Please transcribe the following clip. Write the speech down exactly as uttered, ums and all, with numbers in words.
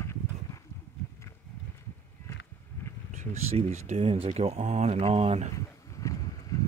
You can see these dunes, they go on and on.